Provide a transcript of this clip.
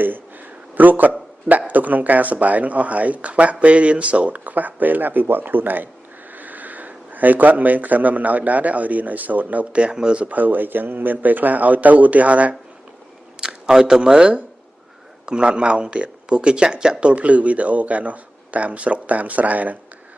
ព្រោះគាត់ដាក់ទៅក្នុងការសប្បាយនឹងអស់ហើយ ខ្វះពេលរៀនសូត្រ ខ្វះពេលអភិវឌ្ឍខ្លួនឯង។ ហើយគាត់មិនមែនត្រឹមតែមិនឲ្យដើរទេ ឲ្យរៀនឲ្យសូត្រនៅផ្ទះ មើលសភៅអីចឹង។ មានពេលខ្លះឲ្យទៅ ឧទាហរណ៍ថាឲ្យទៅមើលកំណត់ម៉ោងទៀត ព្រោះគេចាក់ទល់ភ្លឺវីដេអូកាលនោះ តាមស្រុកតាមស្រែហ្នឹង។